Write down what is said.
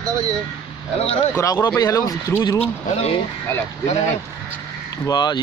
کراؤ، کرو بھائی، ہیلو، ضرور، ضرور۔ ہیلو۔ واہ جی۔